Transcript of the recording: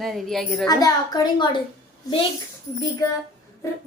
ರೆಡಿಯಾಗಿರೋದು. ಅದ according order, big, bigger.